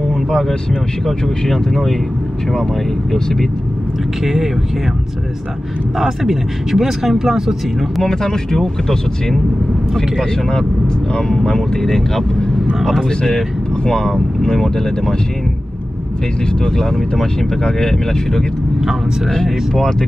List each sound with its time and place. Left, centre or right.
0.1 s vehicle: centre
1.5 s speech: centre
4.2 s speech: centre
5.9 s speech: centre
8.0 s speech: centre
8.5 s speech: centre
13.8 s speech: centre
16.6 s speech: left
19.3 s speech: centre